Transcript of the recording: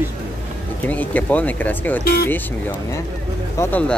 2002 полный краска 35 millionga sotildi.